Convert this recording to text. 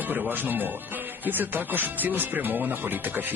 Переважно молодь. І це також цілеспрямована політика.